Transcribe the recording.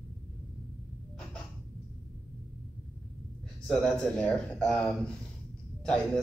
So that's in there. Tighten this.